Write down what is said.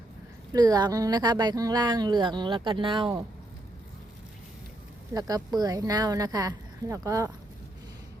เหลืองนะคะ ใบข้างล่างเหลืองแล้วก็เน่า แล้วก็เปื่อยเน่านะคะ แล้วก็